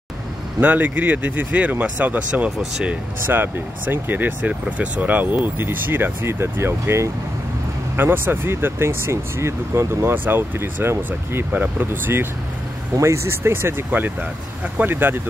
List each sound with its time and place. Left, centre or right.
0.6 s speech: right
13.0 s speech: right